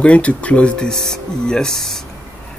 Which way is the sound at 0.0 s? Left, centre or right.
Centre.